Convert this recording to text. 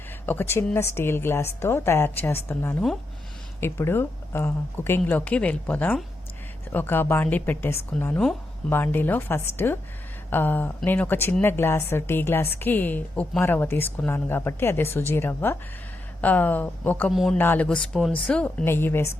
ఒక చిన్న స్టీల్ గ్లాస్తో తయారు చేస్తున్నాను. ఇప్పుడు కుకింగ్లోకి వెళ్ళిపోదాం. ఒక బాండీ పెట్టేసుకున్నాను. బాండీలో ఫస్ట్ నేను ఒక చిన్న గ్లాస్ టీ గ్లాస్కి ఉప్మా రవ్వ తీసుకున్నాను కాబట్టి అదే సుజీ రవ్వ ఒక 3-4 స్పూన్స్ నెయ్యి.